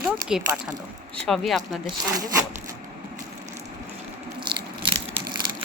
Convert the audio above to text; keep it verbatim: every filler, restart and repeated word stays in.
কে পাঠালো, সবই আপনাদের সঙ্গে বলবো।